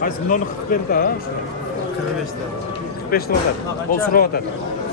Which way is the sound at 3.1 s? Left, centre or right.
Left.